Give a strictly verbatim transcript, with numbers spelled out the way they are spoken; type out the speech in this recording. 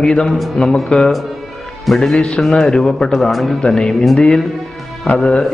സംഗീതം നമുക്ക് മിഡിൽ ഈസ്റ്റിൽ നിന്ന് രൂപപ്പെട്ടതാണെങ്കിൽ തന്നെയും ഇന്ത്യയിൽ അത്.